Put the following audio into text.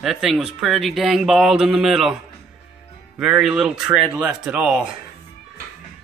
That thing was pretty dang bald in the middle. Very little tread left at all.